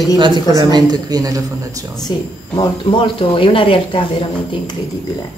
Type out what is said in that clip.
Particolarmente qui nella fondazione. Sì, molto, molto, è una realtà veramente incredibile.